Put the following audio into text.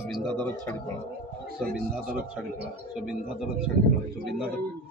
ବିନ୍ଧା ଦରଜ ଛାଡ଼ି ପଳା, ସେ ବିନ୍ଧା ଦରଜ ଛାଡ଼ି ପଳା, ସେ ବିନ୍ଧା ଦରଜ ଛାଡ଼ି ପଳା, ସେ ବିନ୍ଧା ଦରଜ।